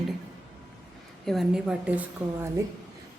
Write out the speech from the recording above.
ఇవన్నీ పట్టేసుకోవాలి.